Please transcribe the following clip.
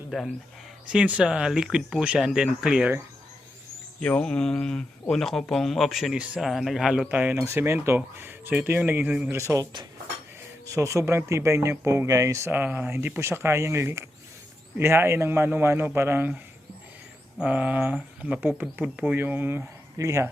Then, since liquid po siya and then clear, yung una ko pong option is naghalo tayo ng semento. So ito yung naging result. So sobrang tibay niya po, guys. Hindi po siya kayang lihain ng mano-mano, parang mapupudpud po yung liha.